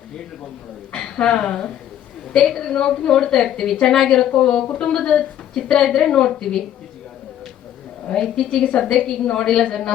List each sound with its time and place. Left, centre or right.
0.9 s a woman's voice: left
4.1 s a woman's voice: left
8.1 s a woman's voice: centre